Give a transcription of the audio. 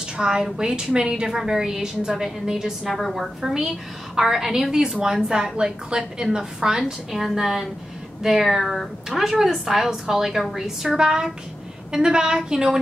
Tried way too many different variations of it and they just never work for me, are any of these ones that like clip in the front and then they're, I'm not sure what the style is called, like a racerback in the back. You know, when